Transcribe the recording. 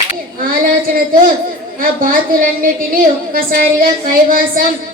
ఆలోచనతో ఆ బాతులన్నిటినీ ఒక్కసారిగా కైవాసం.